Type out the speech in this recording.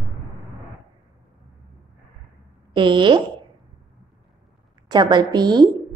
A, double P.